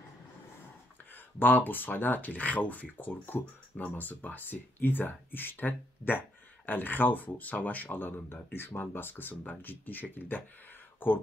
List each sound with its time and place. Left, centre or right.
1.4 s speech: left